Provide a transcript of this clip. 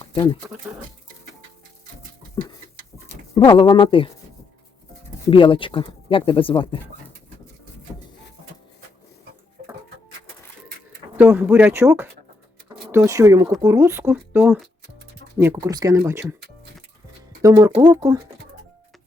Тяни. Балована ти, білочка, як тебе звати? То бурячок, то що йому кукурузку, то. Ні, кукурузки я не бачу. То морковку.